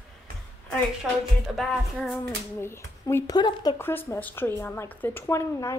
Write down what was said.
I showed you the bathroom, and we put up the Christmas tree on like the 29th.